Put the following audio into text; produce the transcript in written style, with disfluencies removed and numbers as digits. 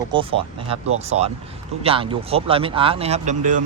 โก้ฟอร์ดนะครับตัวอักษรทุกอย่างอยู่ครบรอยเม็ดอาร์คนะครับเดิมๆ